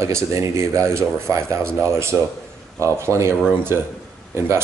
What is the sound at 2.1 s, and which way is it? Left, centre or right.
Speech, centre.